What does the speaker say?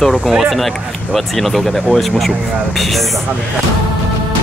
登録も忘れなく。では次の動画でお会いしましょう。Peace。